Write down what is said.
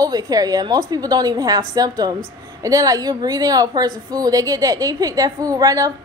COVID carrier. Most people don't even have symptoms. And then like you're breathing on a person's food, they get that, they pick that food right up.